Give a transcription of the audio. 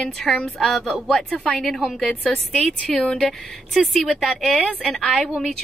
In terms of what to find in HomeGoods, so stay tuned to see what that is, and I will meet you.